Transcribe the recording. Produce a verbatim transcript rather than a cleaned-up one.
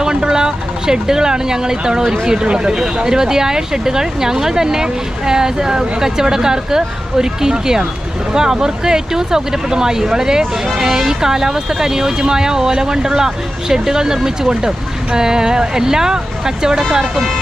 കൊണ്ടുള്ള ഷെഡുകളാണ് ഞങ്ങൾ ഇത്തവണ ഒരുക്കിയിട്ടുള്ളത്. നിരവധിയായ ഷെഡുകൾ ഞങ്ങൾ തന്നെ കച്ചവടക്കാർക്ക് ഒരുക്കിയിരിക്കുകയാണ്. അപ്പോൾ അവർക്ക് ഏറ്റവും സൗകര്യപ്രദമായി വളരെ ഈ കാലാവസ്ഥക്ക് അനുയോജ്യമായ ഓല കൊണ്ടുള്ള ഷെഡുകൾ നിർമ്മിച്ചുകൊണ്ട് എല്ലാ കച്ചവടക്കാർക്കും.